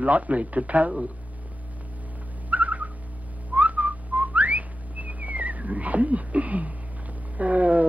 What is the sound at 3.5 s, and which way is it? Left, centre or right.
Whistling, right.